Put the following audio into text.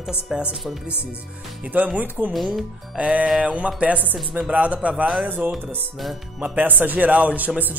Quantas peças forem precisas. Então é muito comum uma peça ser desmembrada para várias outras, né? Uma peça geral, a gente chama isso de